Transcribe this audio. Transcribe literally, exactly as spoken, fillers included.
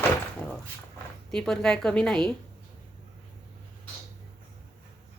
हे बघा, ती पण काय कमी नाही.